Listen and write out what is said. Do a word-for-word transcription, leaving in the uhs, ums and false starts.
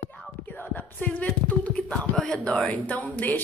Legal, porque dá pra vocês verem tudo que tá ao meu redor. Então deixa